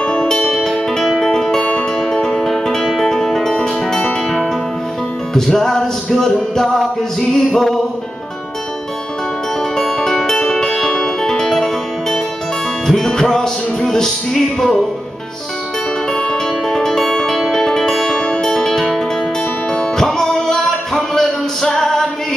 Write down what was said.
'Cause light is good and dark is evil. Through the cross and through the steeples. Come on, light, come live inside me.